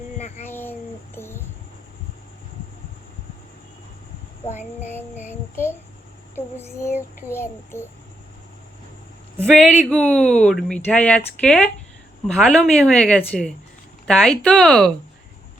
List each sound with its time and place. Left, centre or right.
0.2 s a sound: left
0.5 s child singing: centre
5.3 s a child's voice: centre
9.5 s speech: centre